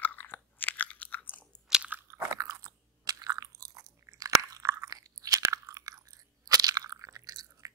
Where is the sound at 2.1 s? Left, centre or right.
Right.